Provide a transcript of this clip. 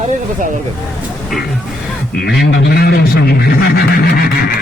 നീണ്ട 16 വർഷം.